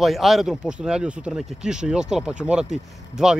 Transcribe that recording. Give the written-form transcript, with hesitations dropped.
Aerodrom, pošto najavljuju sutra neke kiše i ostalo, pa ću morati dva.